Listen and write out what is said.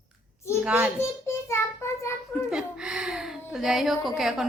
গান। তো যাই হোক, ওকে এখন।